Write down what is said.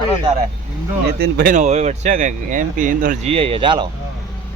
ચાલો તારે નીતિનભાઈ નો વહીવટ છે કંઈક, એમપી ઇન્દોર જઈએ, ચાલો.